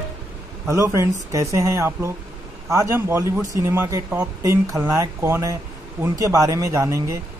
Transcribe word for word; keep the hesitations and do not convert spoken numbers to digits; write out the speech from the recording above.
Hello friends, कैसे हैं आप लोग। आज हम बॉलीवुड सिनेमा के टॉप टेन खलनायक कौन है उनके बारे में जानेंगे।